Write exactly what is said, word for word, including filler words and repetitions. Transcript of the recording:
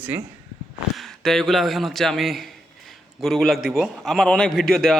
তো এগুলা এখন হচ্ছে আমি গরুগুলাক দিব। আমার অনেক ভিডিও দেওয়া।